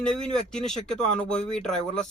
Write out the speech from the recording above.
नवीन व्यक्तीने शक्यतो अनुभवी ड्रायव्हरला.